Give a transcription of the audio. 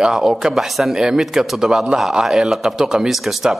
Ah oo ka baxsan ee midka toddobaadlaha ah ee la qabto Khamiis kasta.